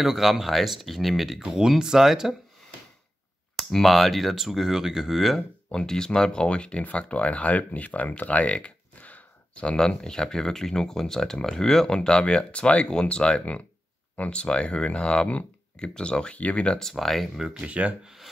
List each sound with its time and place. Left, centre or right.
0.0 s speech: centre
3.5 s speech: centre
5.7 s speech: centre
9.7 s speech: centre
16.8 s speech: centre
17.6 s speech: right
18.0 s a sound: centre